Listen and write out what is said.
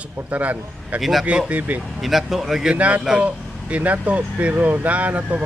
Suportaran. Kakugi Inato. TV. Inato ra gyud nga vlog. Inato, inato, pero naa na to.